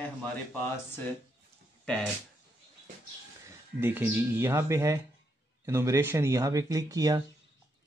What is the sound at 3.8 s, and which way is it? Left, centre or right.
Speech, centre.